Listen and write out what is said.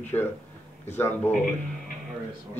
Future is on board.